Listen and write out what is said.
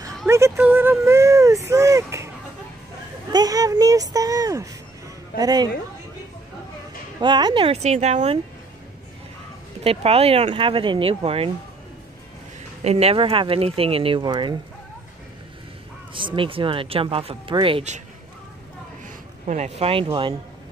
Look at the little moose, look. They have new stuff. But I've never seen that one. But they probably don't have it in newborn. They never have anything in newborn. Just makes me want to jump off a bridge when I find one.